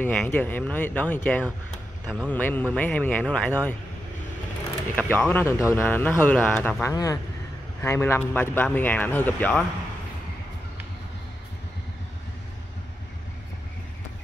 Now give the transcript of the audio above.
Ngàn chứ em nói đón y chang không, tầm khoảng mười mấy 20 ngàn nó lại thôi. Thì cặp vỏ của nó thường thường là nó hư là tầm khoảng 25 30 ngàn là nó hư cặp vỏ.